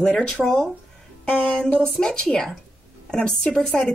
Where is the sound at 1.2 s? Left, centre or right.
Centre.